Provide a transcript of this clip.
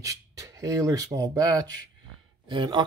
Taylor Small Batch, and